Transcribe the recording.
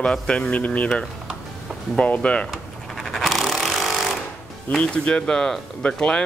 That 10mm ball there. You need to get the clamp.